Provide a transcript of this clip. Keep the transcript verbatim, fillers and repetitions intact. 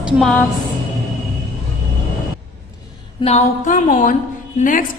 Marks. Now come on, next.